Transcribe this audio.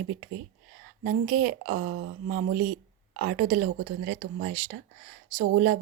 ಬಿಟ್ವಿ. ನನಗೆ ಮಾಮೂಲಿ ಆಟೋದಲ್ಲಿ ಹೋಗೋದು ಅಂದರೆ ತುಂಬ ಇಷ್ಟ. ಸೊ ಓಲಾ.